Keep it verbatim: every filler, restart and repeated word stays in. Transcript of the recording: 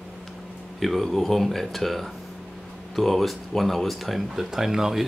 He will go home at uh, two hours, one hour's time. The time now is.